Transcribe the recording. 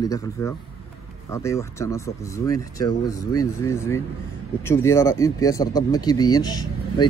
اللي داخل فيها، عطية واحد التناسق زوين حتى هو زوين زوين زوين. والثوب ديالها راه une pièce رطب ما كيبينش. ما.